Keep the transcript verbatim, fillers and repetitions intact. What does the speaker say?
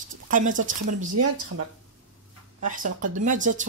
تبقى مازال تخمر مزيان، تخمر أحسن قد ما تزاد.